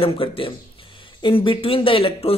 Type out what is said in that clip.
करते हैं। In between the electron.